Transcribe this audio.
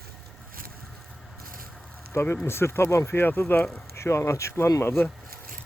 Tabii mısır taban fiyatı da şu an açıklanmadı.